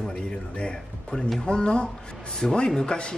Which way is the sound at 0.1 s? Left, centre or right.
Left.